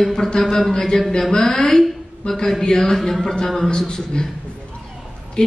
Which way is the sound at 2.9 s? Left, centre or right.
Centre.